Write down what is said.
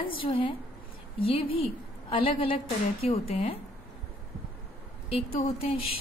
जो हैं ये भी अलग अलग तरह के होते हैं। एक तो होते हैं।